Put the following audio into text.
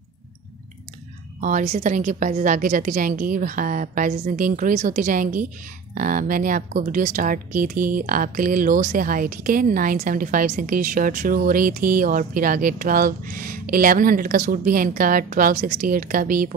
और इसी तरह की प्राइजेज़ आगे जाती जाएंगी, प्राइजेज़ इनकी इंक्रीज़ होती जाएंगी। मैंने आपको वीडियो स्टार्ट की थी आपके लिए लो से हाई, ठीक है। 975 से इनकी शर्ट शुरू हो रही थी और फिर आगे 1200, 1100 का सूट भी है इनका, 1268 का भी।